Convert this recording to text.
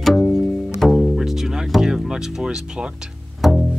which do not give much voice plucked.